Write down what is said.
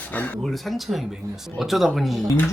원래 사진 촬영이 메인이었어. 어쩌다 보니.